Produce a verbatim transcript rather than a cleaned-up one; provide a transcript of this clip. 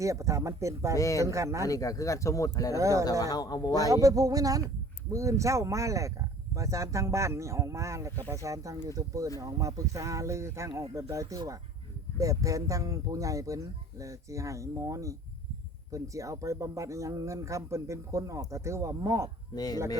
ทียบถ้ามันเป็นไป แม่น ถึงขั้นนั้น อันนี้ก็คือการสมมุติอะไรนะพี่น้องแต่ว่าเฮาเอาบ่ไหว แล้วเอาไปผูกไว้นั้นมื้ออื่นเช้ามาแหละก็ประสานทางบ้านนี่ออกมาแล้วก็ประสานทางยูทูบเบอร์นี่ออกมาปรึกษาหารือทางออกแบบใดถือว่า แบบแผนทางผู้ใหญ่เพิ่นและสิให้หมอนี่เพิ่นสิเอาไปบำบัดอิหยังเงินคำเพิ่นเป็นคนออกก็ถือว่ามอบ แม่น แล้วก็